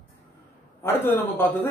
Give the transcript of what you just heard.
அடுத்தது நம்ம பார்த்தது.